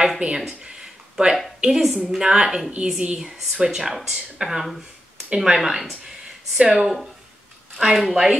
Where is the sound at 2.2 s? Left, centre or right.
Right.